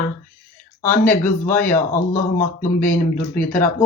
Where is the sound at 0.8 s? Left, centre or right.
Centre.